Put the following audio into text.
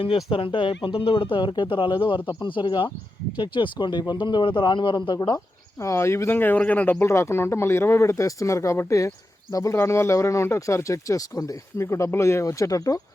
ఏం చేస్తారంటే 19వ విడత ఎవరికైతే రాలేదో వారు తప్పనిసరిగా చెక్ చేసుకోండి. 19వ విడత రాని వారంతా కూడా ఈ విధంగా ఎవరికైనా డబ్బులు రాకుండా ఉంటే మళ్ళీ 20 విడత వేస్తున్నారు కాబట్టి డబ్బులు రాని వాళ్ళు ఎవరైనా ఉంటే ఒకసారి చెక్ చేసుకోండి. మీకు డబ్బులు వచ్చేటట్టు.